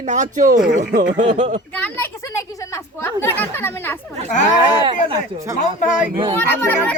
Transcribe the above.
নাচো। গান নাই, কিছু নাই, কিছু নাচবো। আপনারা গান গান, আমি নাচবো। হ্যাঁ, ঠিক আছে। মামুন ভাই। আপনি গান।